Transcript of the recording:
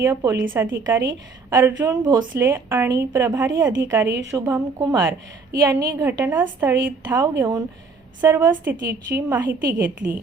Police अधिकारी अर्जुन भोसले आणि प्रभारी अधिकारी शुभम कुमार यांनी घटनास्थळी धाव घेऊन सर्व स्थितीची माहिती घेतली.